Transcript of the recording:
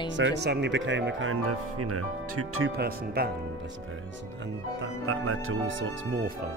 So it suddenly became a kind of, you know, two-person band, I suppose, and that led to all sorts more fun.